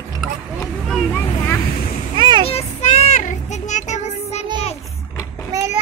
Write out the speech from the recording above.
Ini kembar ya. Ini besar, ternyata besar guys.